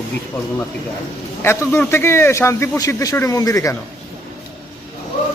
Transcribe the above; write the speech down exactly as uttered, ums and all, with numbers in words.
চব্বিশ পরগনা থেকে আসছি। এত দূর থেকে শান্তিপুর সিদ্ধেশ্বরী মন্দিরে কেন?